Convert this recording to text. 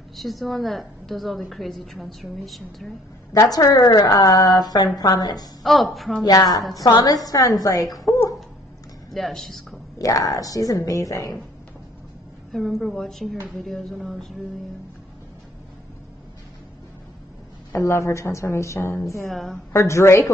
She's the one that does all the crazy transformations, right? That's her friend Promise. Oh, Promise. Yeah, That's Promise friend's like, whew. Yeah, she's cool. Yeah, she's amazing. I remember watching her videos when I was really young. I love her transformations. Yeah. Her Drake.